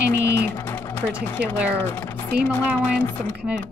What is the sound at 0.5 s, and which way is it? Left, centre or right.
Sewing machine, left.